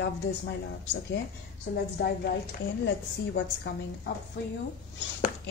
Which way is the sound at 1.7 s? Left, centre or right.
Left.